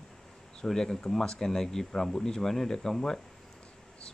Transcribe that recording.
So dia akan kemaskan lagi perambut ni. Macam mana dia akan buat?